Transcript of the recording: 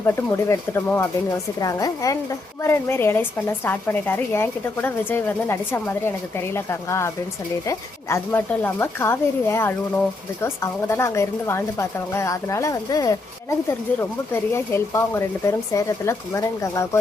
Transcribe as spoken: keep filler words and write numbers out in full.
பட்டு முடிவு எடுத்துட்டோமோ அப்படின்னு யோசிக்கிறாங்க. அண்ட் குமரனுமே ரியலைஸ் பண்ண ஸ்டார்ட் பண்ணிட்டாரு. என்கிட்ட கூட விஜய் வந்து நடிச்ச மாதிரி எனக்கு தெரியல கங்கா அப்படின்னு சொல்லிட்டு. அது மட்டும் இல்லாமல் காவேரி ஏன் அழுவணும், because அவங்க தானே அங்கே இருந்து வாழ்ந்து பார்த்தவங்க. அதனால வந்து எனக்கு தெரிஞ்சு ரொம்ப பெரிய ஹெல்ப்பாக அவங்க ரெண்டு பேரும் சேர்றதுல குமரன் கங்காவுக்கும்.